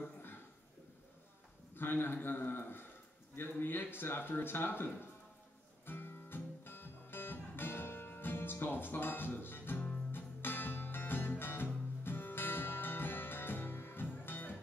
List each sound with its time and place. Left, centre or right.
1.8 s speech: left
5.9 s music: left